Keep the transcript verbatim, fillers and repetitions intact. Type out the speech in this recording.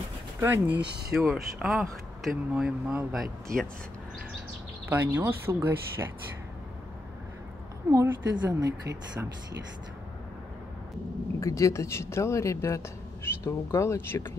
Понесешь. Ах ты мой молодец. Понес угощать. Может, и заныкает, сам съест. Где-то читала, ребят, что у галочек